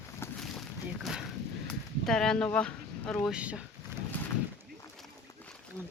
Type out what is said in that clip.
Яка теренова роща. Вон.